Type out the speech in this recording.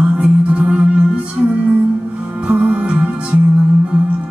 아이도 놀지 않는 버려진 악마.